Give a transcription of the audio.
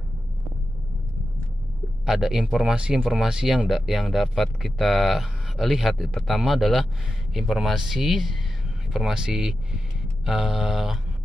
Ada informasi-informasi yang dapat kita lihat. Pertama adalah informasi.